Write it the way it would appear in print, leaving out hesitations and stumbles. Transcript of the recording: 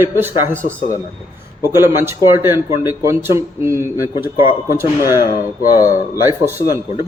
అయిపోయి స్క్రాచెస్ వస్తుంది అన్నట్టు. ఒకవేళ మంచి క్వాలిటీ అనుకోండి, కొంచెం లైఫ్ వస్తుంది అనుకోండి.